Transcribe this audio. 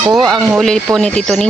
Po ang huli po ni Tito.